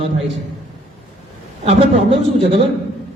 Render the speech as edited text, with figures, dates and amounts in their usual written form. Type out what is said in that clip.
થાય છે. આપણો પ્રોબ્લેમ શું છે ખબર?